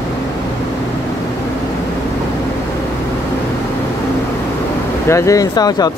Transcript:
相信上小。